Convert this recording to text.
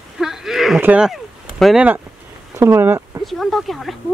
Ok nè, rồi nè nè, thôi rồi nè.